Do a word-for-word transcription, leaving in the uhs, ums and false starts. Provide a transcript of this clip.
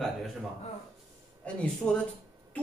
感觉是吗？嗯。哎，你说的。